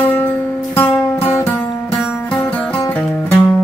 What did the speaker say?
(no speech)